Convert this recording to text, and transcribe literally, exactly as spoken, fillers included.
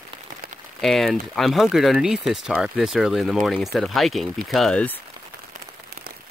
And I'm hunkered underneath this tarp this early in the morning instead of hiking because